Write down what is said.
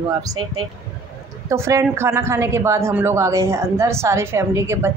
हूँ आपसे। तो फ्रेंड, खाना खाने के बाद हम लोग आ गए हैं अंदर, सारे फैमिली के बच्चे।